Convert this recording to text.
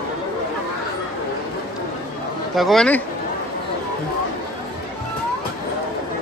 Ta koo ni.